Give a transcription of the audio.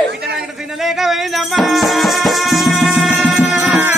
బిడ్డ తినలేక పోయిందమ్మా.